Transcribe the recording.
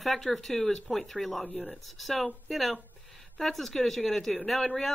Factor of 2 is 0.3 log units. So, you know, that's as good as you're going to do. Now, in reality,